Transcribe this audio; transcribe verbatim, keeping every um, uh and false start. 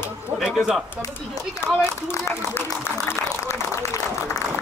Weg ist er. Da muss ich hier nicht arbeiten tun hier.